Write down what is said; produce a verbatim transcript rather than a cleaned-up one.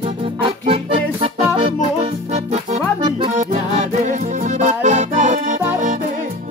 Aquí estamos tus familiares para cantarte.